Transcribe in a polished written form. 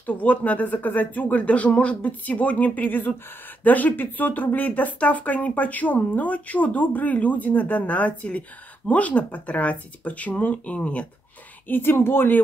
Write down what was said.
Что вот надо заказать уголь, даже, может быть, сегодня привезут, даже 500 рублей доставка нипочем. Ну а что, добрые люди надонатили, можно потратить, почему и нет. И тем более.